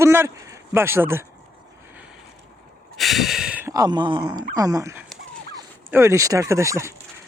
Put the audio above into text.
Bunlar başladı. Üf, aman aman. Öyle işte arkadaşlar.